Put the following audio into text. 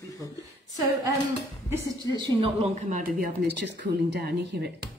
So this is literally not long come out of the oven, it's just cooling down. You hear it.